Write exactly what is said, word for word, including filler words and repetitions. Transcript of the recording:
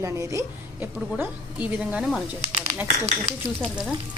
అనేది ఎప్పుడు కూడా ఈ విధంగానే మనం చేసుకోవాలి. నెక్స్ట్ వచ్చేసి చూసారు కదా.